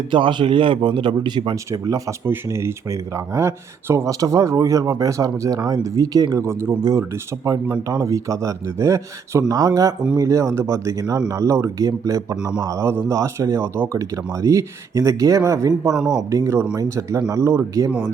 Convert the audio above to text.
Australia இப்போ வந்து WTC points டேபிளில் ஃபஸ்ட் பொசிஷனை ரீச் பண்ணியிருக்கிறாங்க. So first of all Rohit Sharma பேச ஆரம்பிச்சது என்னன்னா, இந்த வீக்கே எங்களுக்கு வந்து ரொம்ப ஒரு டிசப்பாயின்மெண்ட்டான வீக்காக தான் இருந்தது. ஸோ நாங்கள் உண்மையிலேயே வந்து பார்த்திங்கன்னா நல்ல ஒரு கேம் ப்ளே பண்ணோமா, அதாவது வந்து ஆஸ்திரேலியாவை தோக்கடிக்கிற மாதிரி இந்த கேமை வின் பண்ணணும் அப்படிங்கிற ஒரு மைண்ட் செட்டில் நல்ல ஒரு கேமை வந்து.